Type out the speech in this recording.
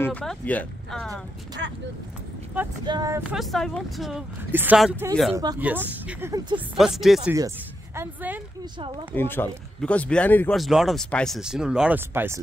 Yeah. But first I want to start to taste in Baku. Yes. To start First taste, yes. And then inshallah. Inshallah. Because biryani requires a lot of spices, lot of spices.